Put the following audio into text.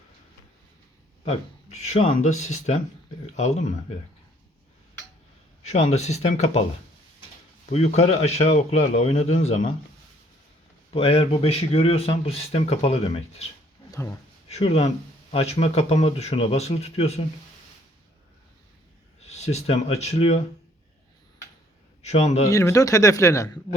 Bak, şu anda sistem aldın mı? Bir dakika. Şu anda sistem kapalı. Bu yukarı aşağı oklarla oynadığın zaman eğer bu 5'i görüyorsan bu sistem kapalı demektir. Tamam. Şuradan açma kapama tuşuna basılı tutuyorsun. Sistem açılıyor. Şu anda 24 hedeflenen.